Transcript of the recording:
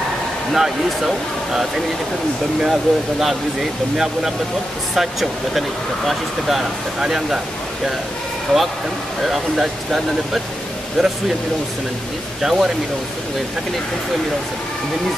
እና ይህ ሰው አፄ ምኒልክን በሚያጎላ ጊዜ፣ በሚያጎላበት ወቅት እሳቸው በተለይ ከፋሽስት ጋር፣ ከጣሊያን ጋር ተዋግተን አሁን ላለንበት ገረሱ የሚለውን ስም እንድንይዝ፣ ጃዋር የሚለውን ስም ወይም ተክሌ ክንፉ የሚለውን ስም እንድንይዝ።